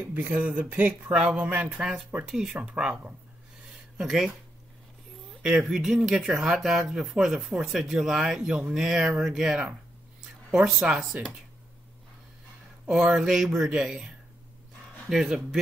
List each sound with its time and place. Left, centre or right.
0.1 s speech: right
1.8 s speech: centre
3.6 s a sound: centre
5.4 s speech: centre
12.8 s speech: centre